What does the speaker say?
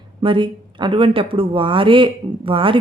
మరి అటువంటప్పుడు వారి.